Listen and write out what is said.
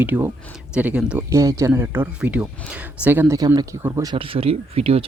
Video, যেটা কিন্তু AI generator video. সেখান থেকে আমরা কি করব, সরাসরি ভিডিও।